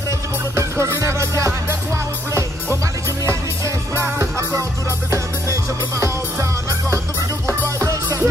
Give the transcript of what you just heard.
Cause you never die. That's why we play. Bob Marley, Jimi Hendrix, James Brown. I come to represent the nation from my hometown. I come to bring you good vibration.